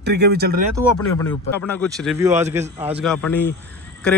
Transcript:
के भी चल रहे हैं, तो वो अपनी अपने ऊपर। अपना कुछ रिव्यू आज का अपनी।